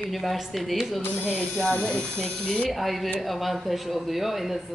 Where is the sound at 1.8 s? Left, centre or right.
Centre.